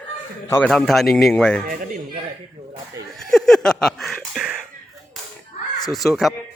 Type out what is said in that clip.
เขาก็ทำท่านิ่งๆไว้ แกก็ดิ้นเหมือนกันแหละที่อยู่เวลาเตะ สู้ๆครับ